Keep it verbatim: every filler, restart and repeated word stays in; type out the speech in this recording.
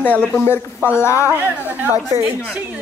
O primeiro que falar vai perder.